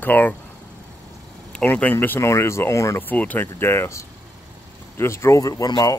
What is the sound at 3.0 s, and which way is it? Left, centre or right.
A man's voice, left.